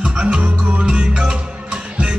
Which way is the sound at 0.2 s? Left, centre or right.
Right.